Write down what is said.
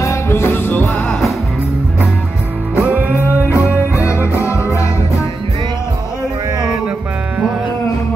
Was just a lie. Well, you ain't never caught a rabbit. And you ain't no friend of mine.